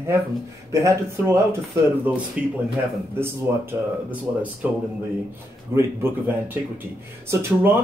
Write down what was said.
Heaven, they had to throw out a third of those people in heaven. This is what I was told in the Great Book of Antiquity. So Turan.